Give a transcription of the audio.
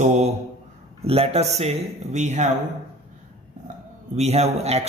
So let us say we have x.